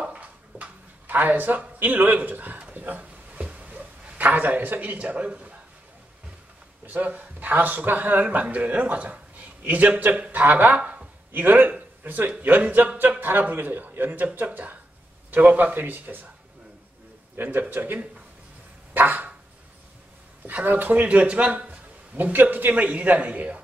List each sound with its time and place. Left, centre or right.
0.0 s a sound: right
6.9 s a man's voice: right
17.4 s a man's voice: right
18.9 s a man's voice: right
20.4 s speech: right
21.6 s a man's voice: right